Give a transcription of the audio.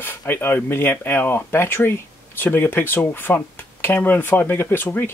80 milliamp hour battery, 2 megapixel front camera and 5 megapixel rear.